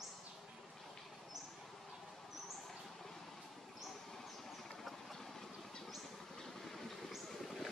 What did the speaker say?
(no speech)